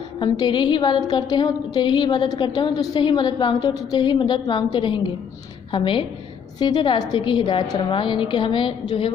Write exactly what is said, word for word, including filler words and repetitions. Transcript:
हम तेरी ही इबादत करते हैं, तेरी ही इबादत करते हैं, तुझसे ही मदद मांगते हैं और तुझसे ही मदद मांगते रहेंगे। हमें सीधे रास्ते की हिदायत फरमा, यानी कि हमें जो है।